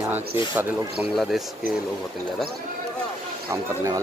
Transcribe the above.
यहाँ के सारे लोग बांग्लादेश के लोग होते हैं ज़्यादा काम करने वाले।